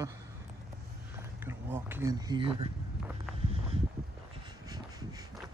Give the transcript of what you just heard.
Gonna walk in here.